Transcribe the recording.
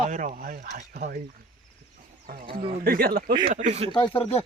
उठाय सर दे.